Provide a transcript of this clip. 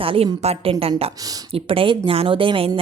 చాలా ఇంపార్టెంట్ అంట. ఇప్పుడే జ్ఞానోదయం అయింది.